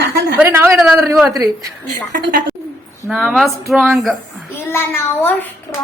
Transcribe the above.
ಬರೀ ನಾವೇನದಂದ್ರ ನೀವು ಹತ್ರಿ. ನಾವ ಸ್ಟ್ರಾಂಗ್. ಇಲ್ಲ, ನಾವು.